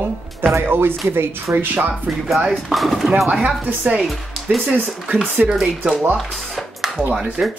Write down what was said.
That I always give a tray shot for you guys. Now, I have to say, this is considered a deluxe. Hold on, is there